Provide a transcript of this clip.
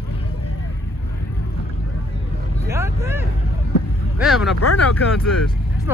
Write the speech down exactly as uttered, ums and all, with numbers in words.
They having a burnout contest.